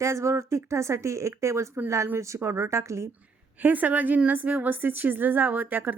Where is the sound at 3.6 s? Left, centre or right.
Right.